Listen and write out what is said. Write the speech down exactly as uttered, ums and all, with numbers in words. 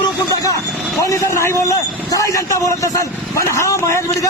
रोखून टाका. कोणी जर नाही बोललं, चला, जनता बोलत नसेल, पण हा महेश बिडकर.